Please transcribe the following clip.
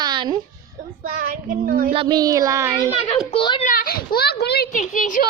าร สงสารกันหน่อย เรามีลาย มากับกูนะว่ากูไม่จริงๆชัว